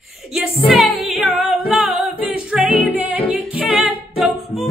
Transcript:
You say your love is draining, you can't go